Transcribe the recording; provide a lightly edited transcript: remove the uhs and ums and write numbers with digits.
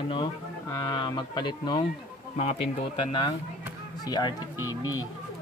Magpalit ng mga pindutan ng CRT TV.